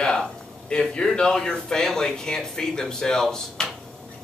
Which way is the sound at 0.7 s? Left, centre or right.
Centre.